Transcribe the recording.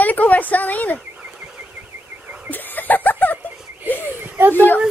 Ele conversando ainda. Eu tô.